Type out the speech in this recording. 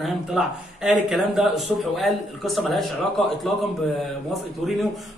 طلع قال الكلام ده الصبح وقال القصة ملهاش علاقة اطلاقا بموافقة مورينيو.